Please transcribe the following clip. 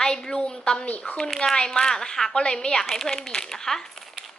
iBloom ตำหนิขึ้นง่ายมากนะคะ ก็เลยไม่อยากให้เพื่อนบีบนะคะ